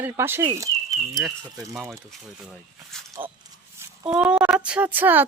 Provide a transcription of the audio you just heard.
পাশেই? একসাথে মামাই তো সবাই তো ভাই। ও আচ্ছা আচ্ছা।